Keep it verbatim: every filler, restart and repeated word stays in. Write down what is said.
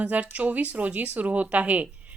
हजार चोवीस रोजी सुरू होत आहे.